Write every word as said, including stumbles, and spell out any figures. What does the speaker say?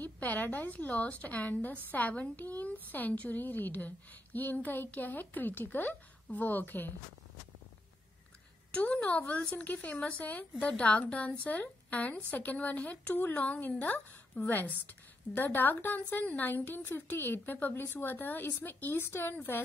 Paradise Lost and the Seventeenth Century Reader, ये इनका एक क्या है, क्रिटिकल वर्क है। टू नॉवेल्स इनके फेमस हैं, The Dark Dancer and second one है Too Long in the West. The Dark Dancer nineteen fifty eight में पब्लिश हुआ था। इसमें east and waste.